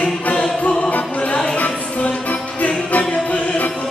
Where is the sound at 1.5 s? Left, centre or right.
Left.